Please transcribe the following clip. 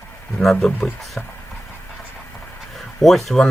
Знадобиться. Ось вона.